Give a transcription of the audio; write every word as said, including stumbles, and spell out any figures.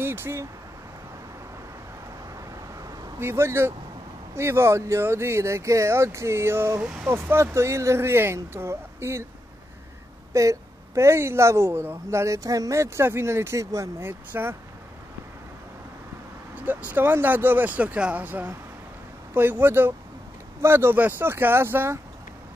Amici, vi voglio, vi voglio dire che oggi ho, ho fatto il rientro il, per, per il lavoro dalle tre e mezza fino alle cinque e mezza. Stavo andando verso casa, poi quando vado verso casa.